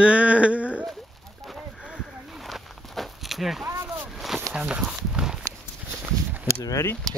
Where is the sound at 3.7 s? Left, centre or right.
Right.